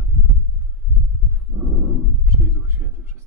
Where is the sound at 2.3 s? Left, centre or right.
Right.